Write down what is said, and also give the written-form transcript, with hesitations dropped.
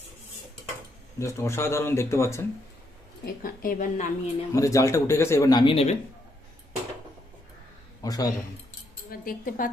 Just অসাধারণ দেখতে পাচ্ছেন। এবার নামিয়ে নেব। আমাদের জালটা উঠে গেছে, এবার নামিয়ে নেবে। অসাধারণ। এবার দেখতে।